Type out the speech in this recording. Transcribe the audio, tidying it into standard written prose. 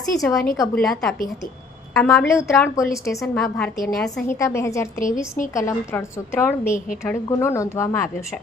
જવાની કબૂલાત આપી હતી. આ મામલે ઉત્રાણ પોલીસ સ્ટેશનમાં ભારતીય ન્યાય સંહિતા 2023ની કલમ 303(2) હેઠળ ગુનો નોંધવામાં આવ્યો છે.